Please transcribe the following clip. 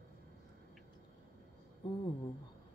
Ooh.